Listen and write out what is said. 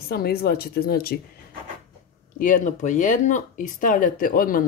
Samo izvlačite, znači, jedno po jedno i stavljate odmah.